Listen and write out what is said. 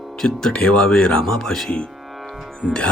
चित्त ठेवावे रामापाशी.